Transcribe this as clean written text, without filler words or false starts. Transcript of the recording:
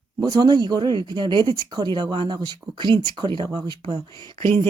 뭐 저는 이거를 그냥 레드 치커리라고 안 하고 싶고 그린 치커리라고 하고 싶어요. 그린색.